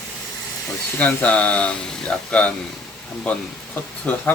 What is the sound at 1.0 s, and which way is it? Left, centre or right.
Speech, centre.